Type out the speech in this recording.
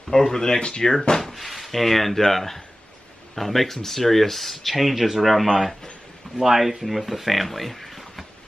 Over the next year and make some serious changes around my life and with the family.